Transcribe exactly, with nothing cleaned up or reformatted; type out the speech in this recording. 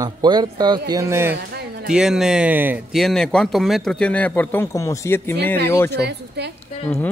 Las puertas, tiene, tiene, tiene, ¿cuántos metros tiene ese portón? Como siete y medio, ocho. Eso usted, pero... Uh-huh.